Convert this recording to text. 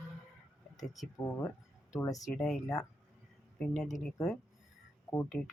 തെച്ചിപ്പൂവ്, തുളസിയുടെ ഇല, പിന്നെ ഇതിലേക്ക് കൂട്ടിയിട്ട്.